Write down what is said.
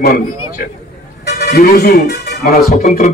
నిర్మాణం నిర్మించారు. ఈరోజు మన స్వతంత్ర.